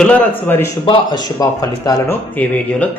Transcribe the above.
తులారాశి వారి శుభ అశుభ ఫలితాలను ఈ వీడియోలో.